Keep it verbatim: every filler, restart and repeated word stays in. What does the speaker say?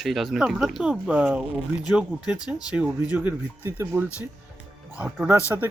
সেই রাজনৈতিক দলের। আমরা তো আহ, অভিযোগ উঠেছে, সেই অভিযোগের ভিত্তিতে বলছি, ঘটনার সাথে।